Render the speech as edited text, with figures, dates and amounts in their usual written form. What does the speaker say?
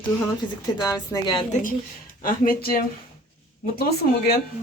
Duhan'ın fizik tedavisine geldik. Ahmetciğim, mutlu musun bugün?